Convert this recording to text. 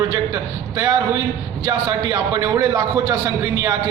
Project तयार होईल, ज्यासाठी आपण एवढे लाखोच्या संख्येने या.